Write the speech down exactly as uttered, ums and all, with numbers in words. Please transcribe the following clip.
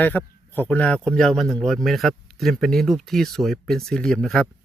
ครับขอบคุณนาความยาวมา หนึ่งร้อย เมตรครับที่ดินแปลงนี้รูปที่สวยเป็นสี่เหลี่ยมนะครับ